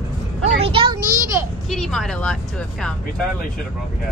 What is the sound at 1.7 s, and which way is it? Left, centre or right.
Vehicle, centre.